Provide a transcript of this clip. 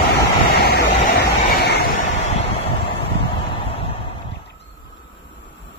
(no speech)